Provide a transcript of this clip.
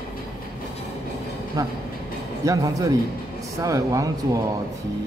那一样从这里稍微往左提。